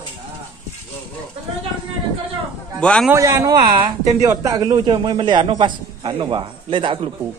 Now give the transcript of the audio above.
Bu ango' ya anu, ah, cèng di otak ghâllu, cè' moy mellè anu pas anu, wah, lè ta' kelupu.